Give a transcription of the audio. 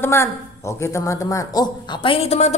Teman. Oke teman-teman. Oh, apa ini teman-teman?